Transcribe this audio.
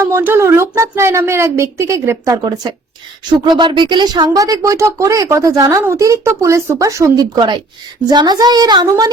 মণ্ডল ও লোকনাথ রায় নামের এক ব্যক্তিকে গ্রেপ্তার করেছে। শুক্রবার বিকেলে সাংবাদিক বৈঠক করে একথা জানান অতিরিক্ত পুলিশ সুপার সন্দীপ গড়াই। জানা যায়, এর আনুমানিক